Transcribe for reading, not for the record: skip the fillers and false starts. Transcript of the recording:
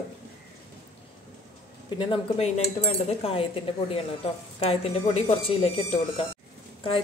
പിന്നെ നമുക്ക് മെയിനായിട്ട് വേണ്ടത് കായത്തിന്റെ പൊടിയാണ് കേട്ടോ. കായത്തിന്റെ പൊടി കുറച്ച് ഇതിലേക്ക് ഇട്ട് കൊടുക്കാം.